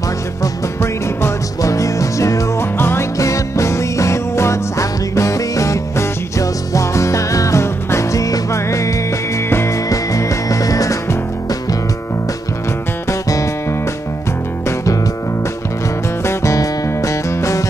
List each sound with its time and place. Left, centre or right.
0.4 s music: left
2.8 s music: left
3.2 s music: left
9.5 s music: left
9.8 s music: left
16.3 s music: left